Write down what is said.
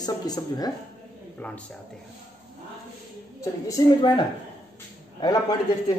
सब की सब जो है प्लांट से आते हैं। चलिए इसी में जो है ना अगला पॉइंट देखते हैं।